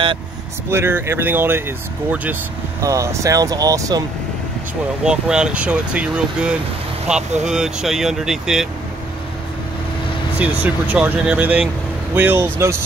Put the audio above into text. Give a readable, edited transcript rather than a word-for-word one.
Splitter, everything on it is gorgeous. Sounds awesome. Just want to walk around and show it to you real good. Pop the hood, show you underneath it. See the supercharger and everything. Wheels, no.